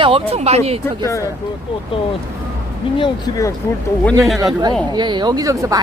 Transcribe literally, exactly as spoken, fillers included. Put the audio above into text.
엄청 많이 그, 저기 했어요. 그때 그 또, 또 민영 티비가 그걸 또 원영해가지고. 예, 예, 여기저기서 많이.